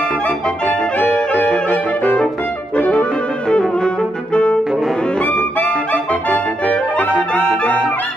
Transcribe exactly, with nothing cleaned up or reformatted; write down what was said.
(no speech)